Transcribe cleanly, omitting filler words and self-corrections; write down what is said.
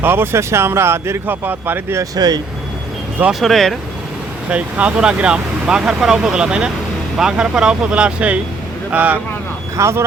অবশেষে আমরা দীর্ঘ পথ পাড়ি দিয়ে সেই যশোরের সেই খাজুরা গ্রাম, বাঘারপাড়া উপজেলা, তাই না? বাঘারপাড়া উপজেলার সেই খাজুরা।